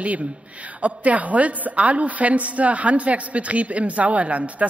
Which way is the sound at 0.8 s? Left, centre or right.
Right.